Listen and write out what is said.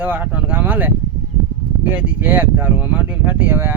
દવા છાંટવાનું કામ હાલે. 2 દિવસે એક ધારું માંડવી છાંટી હવે.